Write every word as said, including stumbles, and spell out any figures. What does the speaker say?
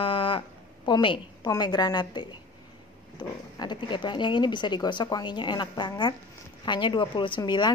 Pome, pomegranate. Tuh, ada tiga pilihan. Yang ini bisa digosok, wanginya enak banget. Hanya dua puluh sembilan.